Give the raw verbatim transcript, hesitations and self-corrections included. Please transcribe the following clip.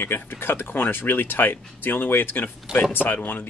You're gonna have to cut the corners really tight. It's the only way it's gonna fit inside one of